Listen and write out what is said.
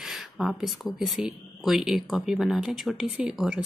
आप इसको किसी कोई एक कॉपी बना लें छोटी सी और।